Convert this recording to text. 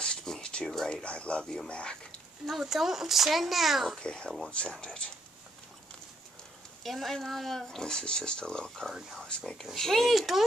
Me to write, "I love you, Mac." No, don't send now. Okay, I won't send it. Yeah, my mom. This is just a little card now. It's making Hey, don't.